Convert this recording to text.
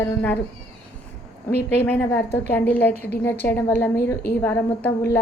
ఉన్నారు. మీ ప్రియమైన వారితో క్యాండిల్ లైట్లు డిన్నర్ చేయడం వల్ల మీరు ఈ వారం మొత్తం.